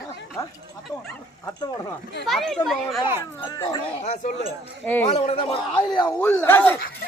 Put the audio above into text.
அத்தை மகனா? அத்தை மகனா? ஆ, சொல்லு. மாலை உனக்கு தான். ஆயிலியா உள்ள.